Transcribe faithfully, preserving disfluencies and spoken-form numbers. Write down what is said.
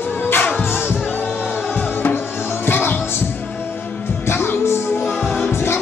Out. Come out. Come out. Come.